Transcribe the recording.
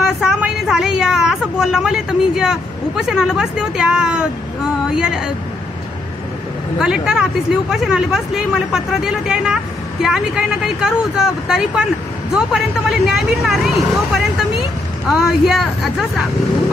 6 महिने झाले या असं बोलला मला, तर मी जे उपोषणाला बसले होते कलेक्टर ऑफिसले उपोषणाला बसले, मला पत्र दिलं ते ना की आम्ही काही ना काही करू, तरी पण जोपर्यंत मला न्याय मिळणार नाही तोपर्यंत मी जसं.